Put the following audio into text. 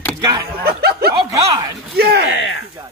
Got it. Oh God! Yeah!